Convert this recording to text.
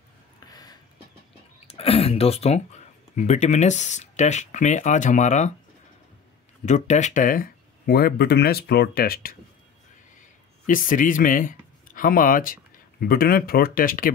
दोस्तों, bituminous test में आज हमारा जो टेस्ट है वो है bituminous floor test. इस सीरीज़ में हम आज bituminous floor test के